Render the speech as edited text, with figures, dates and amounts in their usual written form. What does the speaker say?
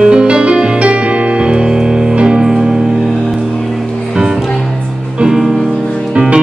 (no speech)